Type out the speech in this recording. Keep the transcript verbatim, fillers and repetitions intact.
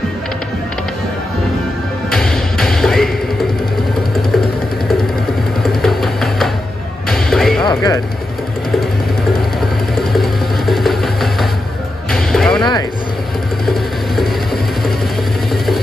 Oh, good. Oh, nice.